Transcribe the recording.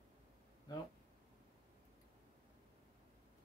No.